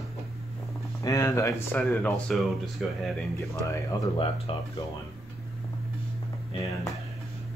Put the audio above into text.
And I decided to also just go ahead and get my other laptop going and